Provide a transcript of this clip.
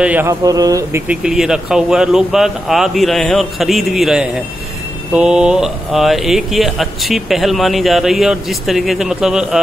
यहाँ पर बिक्री के लिए रखा हुआ है। लोग बाग आ भी रहे हैं और ख़रीद भी रहे हैं। तो एक ये अच्छी पहल मानी जा रही है। और जिस तरीके से मतलब